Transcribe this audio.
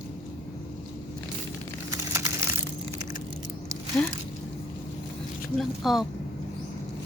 ฮะ กำลังออก